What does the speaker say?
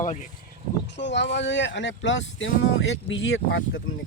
જોઈએ, વૃક્ષો વાવવા જોઈએ. અને પ્લસ તેમનો એક બીજી એક વાત તમને.